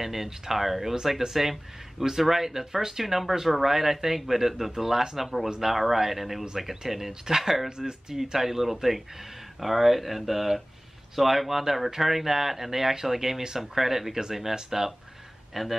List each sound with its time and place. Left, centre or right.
0.0 s speech: centre
7.7 s speech: centre
8.2 s speech: centre